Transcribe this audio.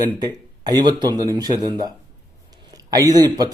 ಗಂಟೆ 51 ನಿಮಿಷದಿಂದ 5:20.